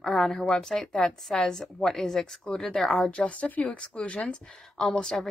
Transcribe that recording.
or on her website that says what is excluded. There are just a few exclusions. Almost everything.